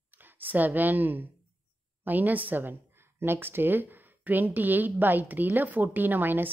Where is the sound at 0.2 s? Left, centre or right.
Right.